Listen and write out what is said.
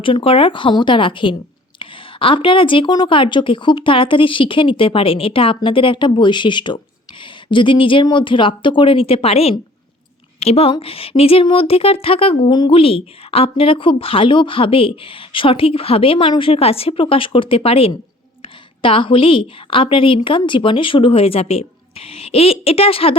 অর্জন করার ক্ষমতা রাখেন। আপনারা যে কোনো কার্যকে খুব তাড়াতাড়ি শিখে নিতে পারেন, এটা আপনাদের একটা বৈশিষ্ট্য। যদি নিজের মধ্যে রপ্ত করে নিতে পারেন এবং নিজের মধ্যেকার থাকা গুণগুলি আপনারা খুব ভালোভাবে সঠিকভাবে মানুষের কাছে প্রকাশ করতে পারেন, তাহলেই আপনার ইনকাম জীবনে শুরু হয়ে যাবে। এটা।